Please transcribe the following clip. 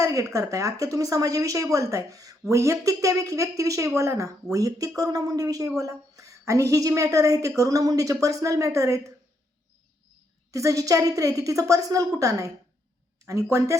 Target करताय? अख्ख्या तुम्ही समाजाविषयी बोलताय, वैयक्तिक त्या व्यक्तीविषयी बोला ना, वैयक्तिक करुणा मुंडेविषयी बोला. आणि ही जी मॅटर आहे ते करुणा मुंडेचे पर्सनल मॅटर आहेत. तिचं जे चारित्र्य आहे ते तिचं पर्सनल कुठं नाही आणि कोणत्या.